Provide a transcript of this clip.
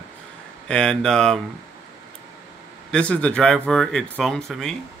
And this is the driver it found for me.